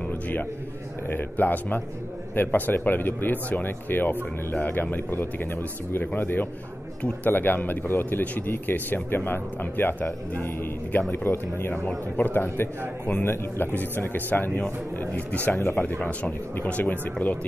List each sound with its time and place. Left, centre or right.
0.1 s a man's voice: left
16.0 s speech: centre